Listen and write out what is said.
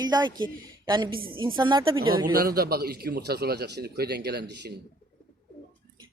İlla ki yani biz insanlar da bile ölüyor. Ama bunların da bak ilk yumurtası olacak şimdi köyden gelen dişinin.